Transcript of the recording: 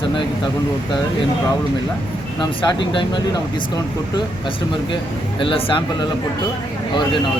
ಚೆನ್ನಾಗಿ ತಗೊಂಡು ಹೋಗ್ತಾರೆ, ಏನು ಪ್ರಾಬ್ಲಮ್ ಇಲ್ಲ. ನಮ್ಮ ಸ್ಟಾರ್ಟಿಂಗ್ ಟೈಮ್ನಲ್ಲಿ ನಾವು ಡಿಸ್ಕೌಂಟ್ ಕೊಟ್ಟು, ಕಸ್ಟಮರ್ಗೆ ಎಲ್ಲ ಸ್ಯಾಂಪಲ್ ಎಲ್ಲ ಕೊಟ್ಟು ಅವ್ರಿಗೆ ನಾವು.